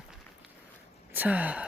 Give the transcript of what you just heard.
자,